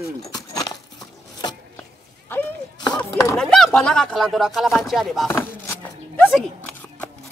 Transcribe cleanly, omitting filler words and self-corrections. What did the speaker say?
Ayi, n b'a f'i ye n'a banna ka kalan dɔrɔn, kalabanciya de b'a fɔ. Ne sigi.